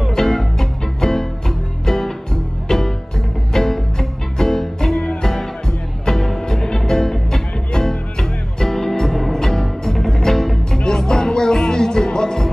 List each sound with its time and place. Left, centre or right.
0.1 s music: centre